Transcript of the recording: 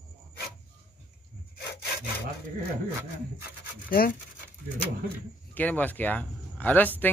Ya. Kini bosku ya. Harus.